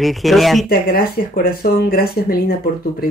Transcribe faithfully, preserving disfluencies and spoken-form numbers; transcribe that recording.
Virginia. Rosita, gracias corazón, gracias Melina por tu pregunta.